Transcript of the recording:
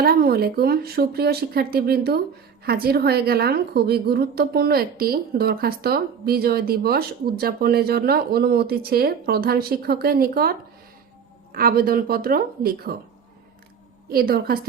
আসসালামু আলাইকুম সুপ্রিয় শিক্ষার্থীবৃন্দ, হাজির হয়ে গেলাম খুবই গুরুত্বপূর্ণ একটি দরখাস্ত। বিজয় দিবস উদযাপনের জন্য অনুমতি চেয়ে প্রধান শিক্ষকের নিকট আবেদনপত্র লিখো। এই দরখাস্ত।